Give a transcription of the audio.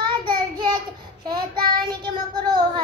दर्जे के शैतान के मकरो।